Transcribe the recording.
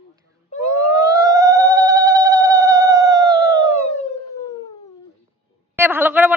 ভালো করে।